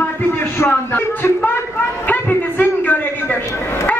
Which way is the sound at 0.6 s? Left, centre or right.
Left.